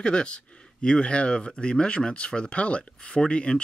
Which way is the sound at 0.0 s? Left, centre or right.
Left.